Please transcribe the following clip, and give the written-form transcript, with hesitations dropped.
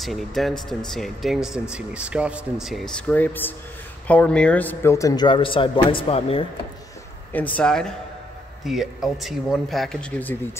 See any dents, didn't see any dings, didn't see any scuffs, didn't see any scrapes. Power mirrors, built-in driver's side blind spot mirror. Inside, the LT1 package gives you the